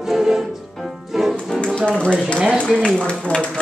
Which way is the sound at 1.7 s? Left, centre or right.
Centre.